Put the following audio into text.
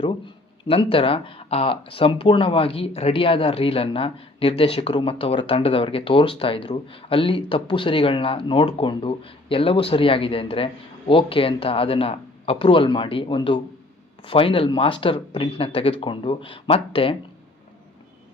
ನಂತರ ಆ ಸಂಪೂರ್ಣವಾಗಿ ರೆಡಿಯಾದ ರೀಲನ್ನು ನಿರ್ದೇಶಕರು ಮತ್ತು ಅವರ ತಂಡದವರಿಗೆ ತೋರಿಸ್ತಾ ಇದ್ದರು. ಅಲ್ಲಿ ತಪ್ಪು ಸರಿಗಳನ್ನ ನೋಡಿಕೊಂಡು ಎಲ್ಲವೂ ಸರಿಯಾಗಿದೆ ಅಂದರೆ ಓಕೆ ಅಂತ ಅದನ್ನು ಅಪ್ರೂವಲ್ ಮಾಡಿ ಒಂದು ಫೈನಲ್ ಮಾಸ್ಟರ್ ಪ್ರಿಂಟನ್ನ ತೆಗೆದುಕೊಂಡು ಮತ್ತೆ.